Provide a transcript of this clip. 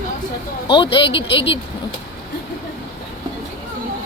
어, 애기, 애기.